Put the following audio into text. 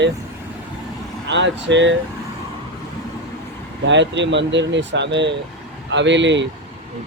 આ છે ગાયત્રી મંદિરની સામે આવેલી.